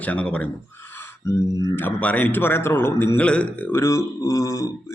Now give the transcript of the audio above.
എന്നൊക്കെ പറയുമ്പോൾ. അപ്പോൾ എനിക്ക് പറയാത്രേ ഉള്ളൂ, നിങ്ങൾ ഒരു.